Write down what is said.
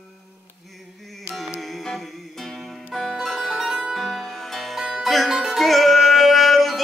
vivi. Quero.